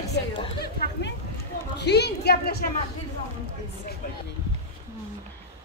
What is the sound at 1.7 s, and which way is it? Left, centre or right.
Speech, left.